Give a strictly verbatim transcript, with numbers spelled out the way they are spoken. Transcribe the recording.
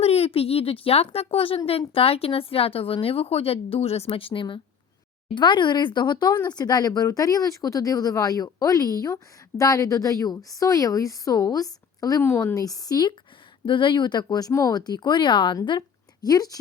Мрію, підійдуть як на кожен день, так і на свято. Вони виходять дуже смачними. Відварюю рис до готовності, далі беру тарілочку, туди вливаю олію, далі додаю соєвий соус, лимонний сік, додаю також молотий коріандр, гірчицю.